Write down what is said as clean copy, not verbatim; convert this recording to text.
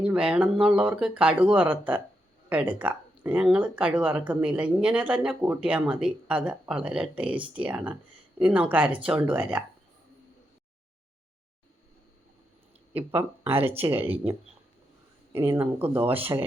ഇനി വേണമെന്നുള്ളവർക്ക് കടുക് വറുത്ത് എടുക്കാം. ഞങ്ങൾ കടുക് വറുക്കുന്നില്ല, ഇങ്ങനെ തന്നെ കൂട്ടിയാൽ മതി. അത് വളരെ ടേസ്റ്റിയാണ്. ഇനി നമുക്ക് അരച്ചുകൊണ്ട് വരാം. ഇപ്പം അരച്ച് കഴിഞ്ഞു. ഇനി നമുക്ക് ദോശ.